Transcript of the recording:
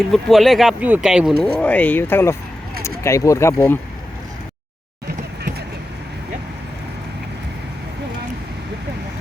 ปวดๆเลยครับอยู่ไกลบุญโอ้ยอยู่ทางรถ ไกลโพดครับผม